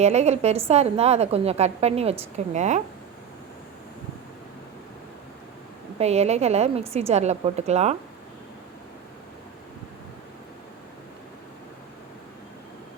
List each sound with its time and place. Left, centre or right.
0.0 s a woman's voice: right
6.0 s a woman's voice: right